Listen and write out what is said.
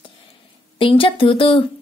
Tính chất thứ tư.